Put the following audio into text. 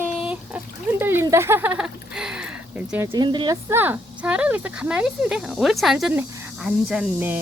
흔들린다. 옳지, 옳지, 흔들렸어? 잘하고 있어. 가만히 있으면 돼. 옳지, 앉았네. 앉았네.